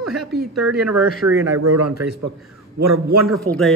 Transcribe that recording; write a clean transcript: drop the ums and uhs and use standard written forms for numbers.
Happy third anniversary. And I wrote on Facebook, what a wonderful day.